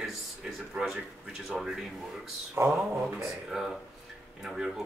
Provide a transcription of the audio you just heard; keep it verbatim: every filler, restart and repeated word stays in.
Is is a project which is already in works. We'll Oh, okay. Uh, you know, we are hoping.